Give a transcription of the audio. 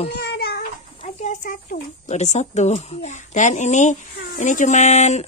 Ini ada satu. Ada satu. Iya. Dan ini cuman.